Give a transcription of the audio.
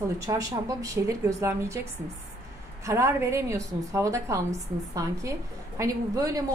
Salı, çarşamba bir şeyleri gözlemleyeceksiniz. Karar veremiyorsunuz. Havada kalmışsınız sanki. Hani bu böyle mi?